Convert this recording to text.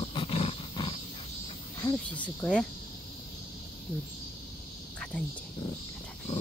한없이 있을 거야? 요리. 가자, 이제. 가자.